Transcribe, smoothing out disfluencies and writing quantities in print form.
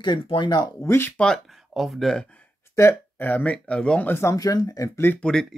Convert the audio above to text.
You can point out which part of the step I made a wrong assumption and please put it